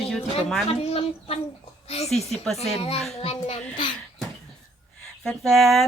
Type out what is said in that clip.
อยู่ที่ประมาณ 40% แฟน